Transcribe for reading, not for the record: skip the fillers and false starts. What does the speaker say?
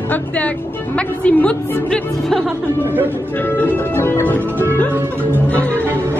Auf der Maximutz Blitzbahn.